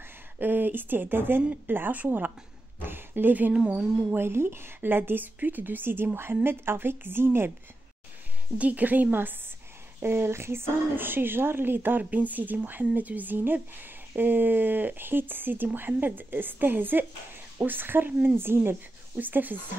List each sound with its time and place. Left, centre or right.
0.4 s a woman's voice: right
2.8 s a sound: right
3.5 s a woman's voice: right
4.2 s speech: right
8.5 s a woman's voice: right